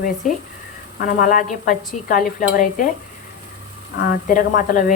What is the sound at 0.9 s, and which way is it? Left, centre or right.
A woman's voice, left.